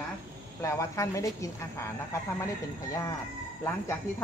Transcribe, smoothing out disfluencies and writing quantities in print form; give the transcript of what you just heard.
แปลว่าท่านไม่ได้กินอาหารนะคะท่านไม่ได้เป็นพยาธิหลังจากที่